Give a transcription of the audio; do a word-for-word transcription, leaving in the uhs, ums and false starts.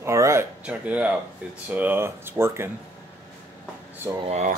All right, check it out. It's uh, it's working. So uh,